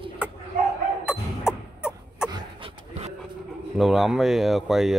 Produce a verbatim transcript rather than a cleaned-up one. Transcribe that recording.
Lâu lắm mới quay.